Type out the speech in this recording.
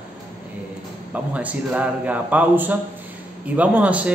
vamos a decir, larga pausa y vamos a hacer.